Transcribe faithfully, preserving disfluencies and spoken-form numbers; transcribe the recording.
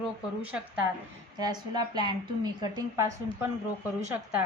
Grow करू शकता. क्रॅसुला plant तुम्ही कटिंगपासून पण ग्रो करू शकता.